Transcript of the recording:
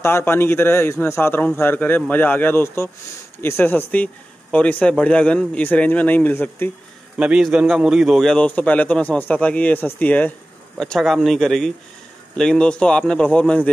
तार पानी की तरह इसमें 7 राउंड फायर करे, मज़ा आ गया दोस्तों। इससे सस्ती और इससे बढ़िया गन इस रेंज में नहीं मिल सकती। मैं भी इस गन का मुरीद हो गया दोस्तों। पहले तो मैं समझता था कि ये सस्ती है, अच्छा काम नहीं करेगी, लेकिन दोस्तों आपने परफॉर्मेंस।